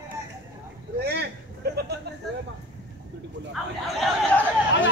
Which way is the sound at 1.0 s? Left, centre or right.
Right.